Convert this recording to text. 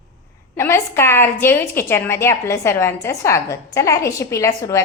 नमस्कार, जेयूज किचनमध्ये आपलं सर्वांचं स्वागत. चला, रेसिपीला सुरुवात.